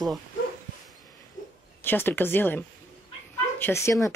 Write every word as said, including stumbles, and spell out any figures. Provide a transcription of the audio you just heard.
Сейчас только сделаем. Сейчас сено.